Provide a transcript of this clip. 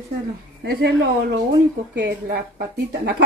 Ese es lo único que la patita.